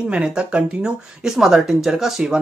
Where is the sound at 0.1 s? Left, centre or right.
Centre.